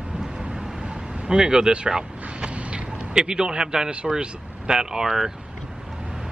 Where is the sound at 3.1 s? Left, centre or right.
Right.